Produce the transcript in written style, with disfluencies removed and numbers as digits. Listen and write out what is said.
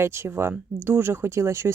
Печива. Дуже хотіла щось.